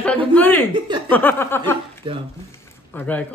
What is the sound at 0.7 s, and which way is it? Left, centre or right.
Speech, centre.